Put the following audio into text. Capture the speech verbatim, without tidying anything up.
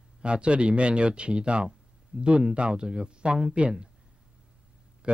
啊，这里面又提到论到这个方便。